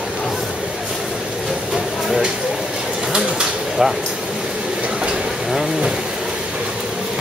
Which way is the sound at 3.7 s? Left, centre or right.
Centre.